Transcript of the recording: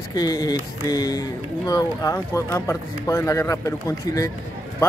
Es que han participado en la guerra Perú con Chile.